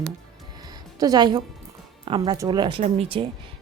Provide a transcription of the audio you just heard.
না। তো যাই হোক, আমরা চলে আসলাম নিচে।